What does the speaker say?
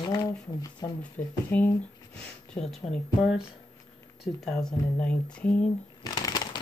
Love from December 15th to the 21st, 2019.